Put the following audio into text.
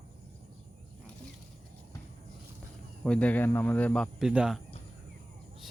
ওই দেখেন আমাদের বাপ্পিদা।